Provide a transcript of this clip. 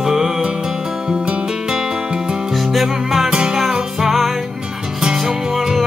Never mind, I'll find someone.